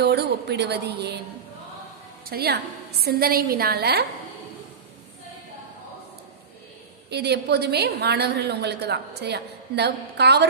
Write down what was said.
ஒப்பிடுவது ஏன்? சரியா? சிந்தனை வினால இது எப்போதுமே மாணவர்கள் உங்களுக்கு தான். சரியா? இந்த காவர்.